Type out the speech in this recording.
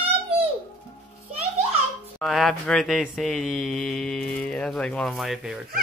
Oh, happy birthday, Sadie. That's like one of my favorites.